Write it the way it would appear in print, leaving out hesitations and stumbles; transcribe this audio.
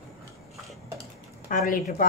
அரை லிட்டர்.